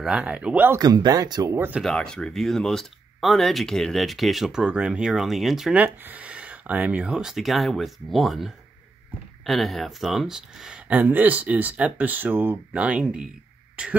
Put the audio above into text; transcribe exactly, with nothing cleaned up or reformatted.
Right, welcome back to Orthodox Review, the most uneducated educational program here on the internet. I am your host, the guy with one and a half thumbs, and this is episode ninety-two.